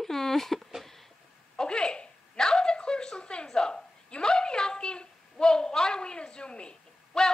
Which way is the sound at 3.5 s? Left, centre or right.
Left.